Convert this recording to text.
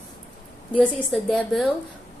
DLC is the devil.